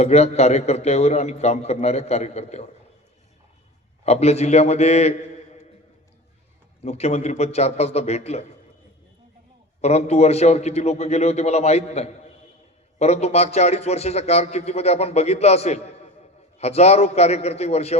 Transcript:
सगळ्या कार्यकर्त्यावर आणि काम करणाऱ्या कार्यकर्त्यावर. आपल्या जिल्ह्यामध्ये मुख्यमंत्रीपद चार पाचदा भेटलं, परंतु वर्षावर किती लोक गेले होते मला माहीत नाही. परंतु मागच्या 2.5 वर्षाच्या कारकिर्दीमध्ये आपण बघितलं असेल, हजारो कार्यकर्ते वर्षावर.